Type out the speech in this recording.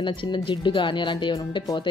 చిన్న జిడ్డు కానీ అలాంటివి ఏమైనా ఉంటే పోతాయి.